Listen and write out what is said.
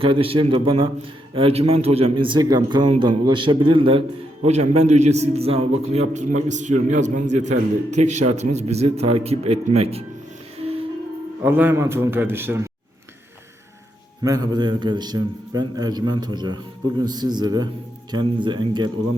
Kardeşlerim de bana Ercüment Hocam Instagram kanalından ulaşabilirler. Hocam ben de ücretsiz yıldızname bakımı yaptırmak istiyorum yazmanız yeterli. Tek şartımız bizi takip etmek. Allah'a emanet olun kardeşlerim. Merhaba değerli kardeşlerim. Ben Ercüment Hoca. Bugün sizlere kendinize engel